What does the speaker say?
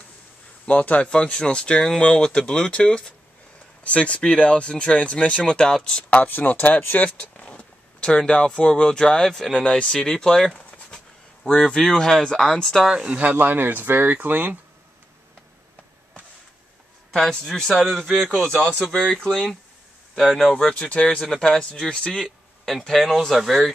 Multifunctional steering wheel with the Bluetooth. 6-speed Allison transmission with the optional tap shift. Turn down four-wheel drive and a nice CD player. Rear view has OnStar and headliner is very clean. Passenger side of the vehicle is also very clean. There are no rips or tears in the passenger seat, and panels are very